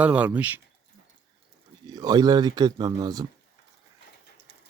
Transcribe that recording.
Varmış. Ayılara dikkat etmem lazım.